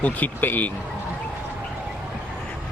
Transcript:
กูคิดไปเอง